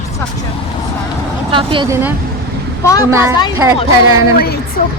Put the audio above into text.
Tapıya denə. Bu mən pərpərənim. Çox.